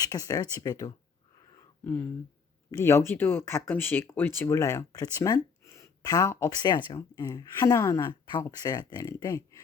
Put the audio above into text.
시켰어요, 집에도. 근데 여기도 가끔씩 올지 몰라요. 그렇지만 다 없애야죠. 예, 하나하나 다 없애야 되는데.